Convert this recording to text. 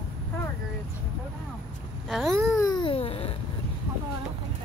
Power grid, so they go down. Oh. Although I don't think